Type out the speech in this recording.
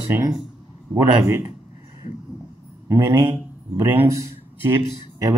Singh, good habit. Mini brings chips.